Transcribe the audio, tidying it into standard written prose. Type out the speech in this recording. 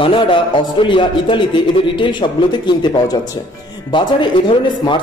Canada, Australia, ইতালিতে এদের retail শপগুলোতে কিনতে পাওয়া যাচ্ছে। বাজারে এ ধরনের স্মার্ট